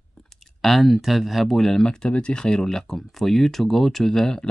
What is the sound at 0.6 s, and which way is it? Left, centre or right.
Speech, centre.